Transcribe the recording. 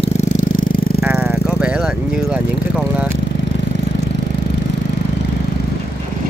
À, có vẻ là như là những cái con.